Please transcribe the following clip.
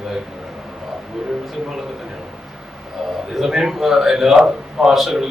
വേണം. അതുപോലെയുള്ള സിനിമകളൊക്കെ തന്നെയാണ്. അതേസമയം എല്ലാ ഭാഷകളിലും.